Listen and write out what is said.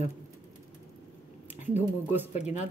Думаю, господи, надо.